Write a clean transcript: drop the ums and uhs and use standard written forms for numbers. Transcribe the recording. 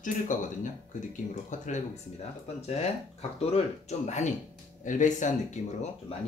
줄일 거거든요. 그 느낌으로 커트를 해보겠습니다. 첫 번째, 각도를 좀 많이 엘베이스한 느낌으로 좀 많이.